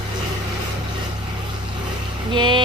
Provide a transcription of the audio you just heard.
เย้